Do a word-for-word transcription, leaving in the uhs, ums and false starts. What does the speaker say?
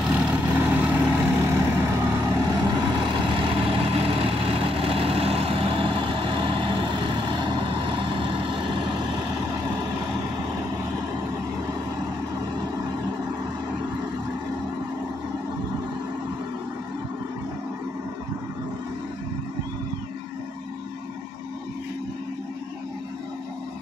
(no speech)